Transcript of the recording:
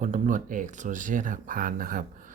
พลตำรวจเอกสุรเชษฐ์หักพานนะครับ